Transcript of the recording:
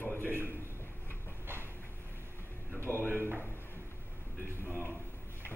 Politicians. Napoleon, Bismarck,